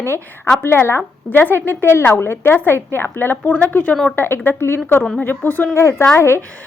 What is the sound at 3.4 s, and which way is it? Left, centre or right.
Speech, left.